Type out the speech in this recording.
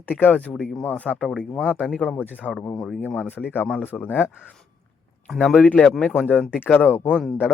திக்காக வச்சு பிடிக்குமா சாப்பிட்டா பிடிக்குமா, தண்ணி குழம்பு வச்சு சாப்பிட பிடிக்குமான்னு சொல்லி கமெண்டில் சொல்லுங்கள். நம்ம வீட்டில் எப்பவுமே கொஞ்சம் திக்காக தான் வைப்போம். இந்த தடவை.